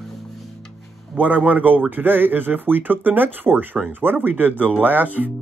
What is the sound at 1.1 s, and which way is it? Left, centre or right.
Speech, right.